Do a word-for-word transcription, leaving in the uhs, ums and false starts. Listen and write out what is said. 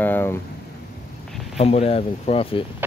Um, Humboldt Avenue and Crawford.